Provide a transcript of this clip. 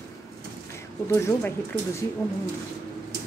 O dojo vai reproduzir o mundo.